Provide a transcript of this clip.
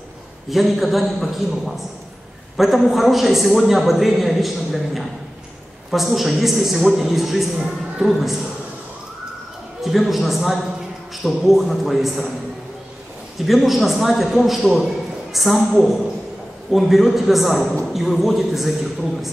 Я никогда не покину вас. Поэтому хорошее сегодня ободрение лично для меня. Послушай, если сегодня есть в жизни трудности, тебе нужно знать, что Бог на твоей стороне. Тебе нужно знать о том, что сам Бог, Он берет тебя за руку и выводит из этих трудностей.